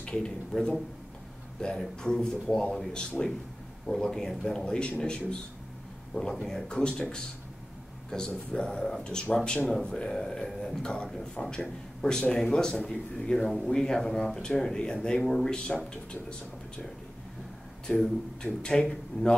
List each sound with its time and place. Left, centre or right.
0.0 s speech: centre
6.4 s speech: centre
10.1 s speech: centre
10.8 s speech: centre
11.1 s speech: centre
17.8 s speech: centre